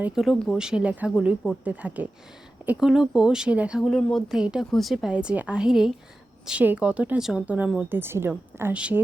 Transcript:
একলব্য সে লেখাগুলোই পড়তে থাকে। একলব্য সে লেখাগুলোর মধ্যে এটা খুঁজে পায় যে আহিরি সে কতটা যন্ত্রণার মধ্যে ছিল, আর সে।